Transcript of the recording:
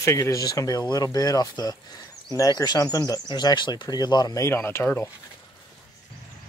Figured it was just going to be a little bit off the neck or something, but there's actually a pretty good lot of meat on a turtle.